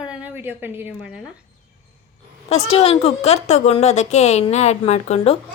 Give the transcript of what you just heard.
ನೋಡೋಣ, video continue ಮಾಡೋಣ. First ಒಂದು ಕುಕ್ಕರ್ ತೊಗೊಂಡು ಅದಕ್ಕೆ ಎಣ್ಣೆ ಆ್ಯಡ್ ಮಾಡಿಕೊಂಡು.